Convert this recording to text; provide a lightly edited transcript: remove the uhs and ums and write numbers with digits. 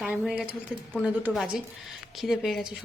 Time হয়ে গেছে বলতে 1:45 বাজে, খিদে পেয়ে গেছে।